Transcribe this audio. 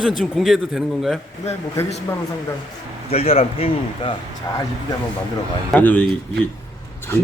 지금 공개해도 되는 건가요? 네, 뭐 120만 원 상당. 열렬한 팬이니까 잘 이쁘게 한번 만들어 봐요. 왜냐면 이게.